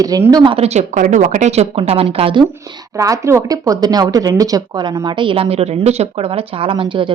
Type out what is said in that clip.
రెండు మాత్రం చెప్పుకోవాలంటే ఒకటే చెప్పుకుంటామని కాదు, రాత్రి ఒకటి పొద్దున్నే ఒకటి, రెండు చెప్పుకోవాలన్నమాట. ఇలా మీరు రెండు చెప్పుకోవడం వల్ల చాలా మంచిగా.